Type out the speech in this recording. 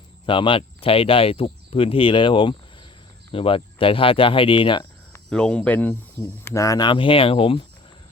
สามารถใช้ได้ทุกพื้นที่เลยนะผม ไม่ว่าแต่ถ้าจะให้ดีเนี่ย ลงเป็น นาน้ำแห้งครับผม